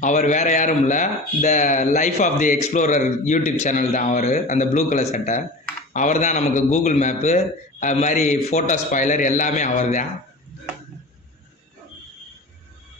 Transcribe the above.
அவர் வேறு யாரும் இல்லை, the life of the explorer YouTube channel தான் அவர். அந்த ப்ளூ கலர் சட்டை அவர் தான். நமக்கு கூகுள் மேப்பு, அது மாதிரி ஃபோட்டோ ஸ்பாய்லர் எல்லாமே அவர் தான்.